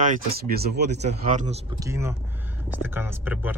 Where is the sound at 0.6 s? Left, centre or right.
Right.